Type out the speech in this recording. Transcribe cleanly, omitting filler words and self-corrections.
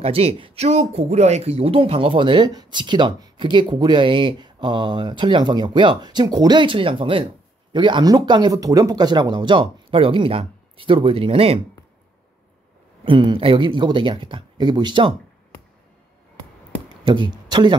까지 쭉 고구려의 그 요동 방어선을 지키던 그게 고구려의 천리장성이었고요. 지금 고려의 천리장성은 여기 압록강에서 도련포까지라고 나오죠. 바로 여기입니다. 지도로 보여드리면은 여기 이거보다 이게 낫겠다. 여기 보이시죠? 여기 천리장.